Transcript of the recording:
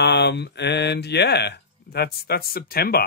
And yeah, that's September.